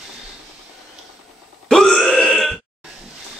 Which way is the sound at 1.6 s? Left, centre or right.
Centre.